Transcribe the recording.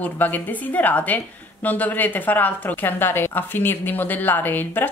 Curva che desiderate. Non dovrete far altro che andare a finire di modellare il bracciale.